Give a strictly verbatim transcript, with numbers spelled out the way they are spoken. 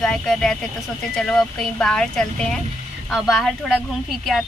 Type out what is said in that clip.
Enjoy कर रहे थे, तो सोचे चलो अब कहीं बाहर चलते हैं और बाहर थोड़ा घूम फिर के आते।